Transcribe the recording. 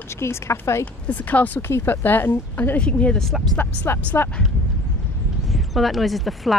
Portuguese cafe. There's a castle keep up there, and I don't know if you can hear the slap, slap, slap, slap. Well, that noise is the flag.